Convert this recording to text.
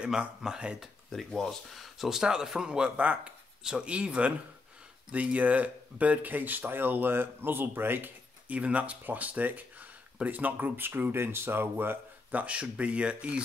In my head that it was. So we'll start at the front and work back. So even the birdcage style muzzle brake, even that's plastic, but it's not grub screwed in, so that should be easy.